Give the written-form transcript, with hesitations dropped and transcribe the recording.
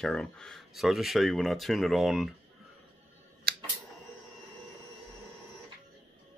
Carry on. So I'll just show you when I turn it on.